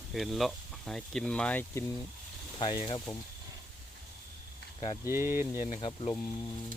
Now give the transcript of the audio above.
เดินเลาะหากินไม้กินไผ่ครับผม อากาศเย็นเย็นนะครับ ลม